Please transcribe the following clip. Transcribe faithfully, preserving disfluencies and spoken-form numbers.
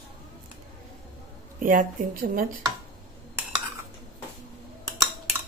प्याज तीन चम्मच।